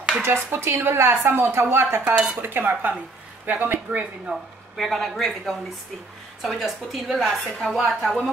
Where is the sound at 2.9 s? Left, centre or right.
Right.